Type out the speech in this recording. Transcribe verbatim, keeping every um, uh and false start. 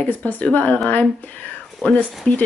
Es passt überall rein und es bietet